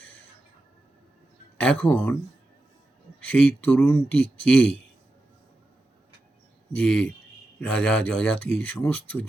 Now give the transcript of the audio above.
এখন সেই তরুণটি কে যে রাজা যযাতির সমস্ত